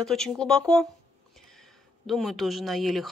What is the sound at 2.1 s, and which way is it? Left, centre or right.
Speech, centre.